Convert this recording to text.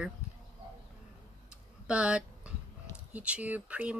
But YouTube Premium.